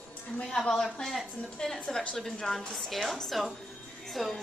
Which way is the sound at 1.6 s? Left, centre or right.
Centre.